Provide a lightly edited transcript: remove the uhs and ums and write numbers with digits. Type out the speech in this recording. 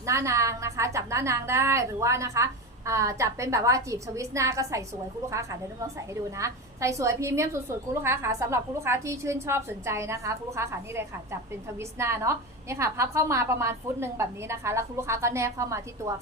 หน้านางนะคะ จับหน้านางได้หรือว่านะคะ จับเป็นแบบว่าจีบสวิสหน้าก็ใส่สวยคุณลูกค้าค่ะเดี๋ยวนุ่มลองใส่ให้ดูนะ ใส่สวยพรีเมียมสุดๆคุณลูกค้าค่ะสำหรับคุณลูกค้าที่ชื่นชอบสนใจนะคะ คุณลูกค้าค่ะนี่เลยค่ะ จับเป็น twist หน้าเนาะนี่ค่ะพับเข้ามาประมาณฟุตหนึ่งแบบนี้นะคะ แล้วคุณลูกค้าก็แนบเข้ามาที่ตัว